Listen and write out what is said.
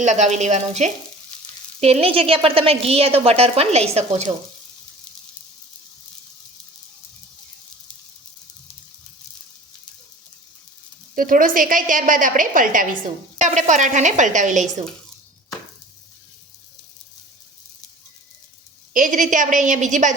લગાવી લેવાનું છે. તેલની જગ્યા પર તમે ઘી યા તો બટર પણ લઈ શકો છો. તો થોડો શેકાય ત્યારબાદ આપણે પલટાવીશું. આપણે પરાઠાને પલટાવી લઈશું. એ જ રીતે આપણે અહીંયા બીજી બાજુ.